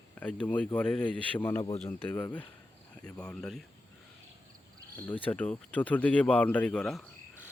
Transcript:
একদম ওই ঘরের এই যে সীমানা পর্যন্ত এইভাবে এই যে বাউন্ডারি, ওই সাইডেও চতুর্দিকে বাউন্ডারি করা।